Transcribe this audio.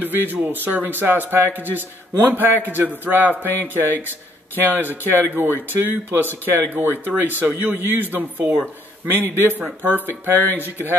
Individual serving size packages. One package of the Thrive Pancakes count as a category 2 plus a category 3. So you'll use them for many different perfect pairings. You could have